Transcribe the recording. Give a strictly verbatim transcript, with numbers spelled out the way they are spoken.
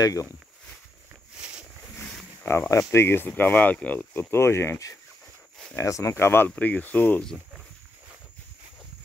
Olha a preguiça do cavalo que eu tô, gente. Essa num cavalo preguiçoso.